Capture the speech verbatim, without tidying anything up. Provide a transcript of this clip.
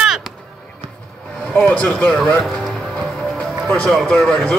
On to the third rack. First shot on the third rack is up.